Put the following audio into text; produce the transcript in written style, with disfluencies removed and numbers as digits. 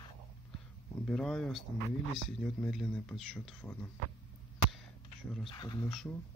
Убираю, остановились, идет медленный подсчет фоном. Еще раз подношу.